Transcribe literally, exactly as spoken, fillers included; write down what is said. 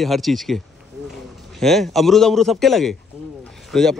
हर चीज़ के हैं, अमरूद अमरूद सबके लगे। तो जब।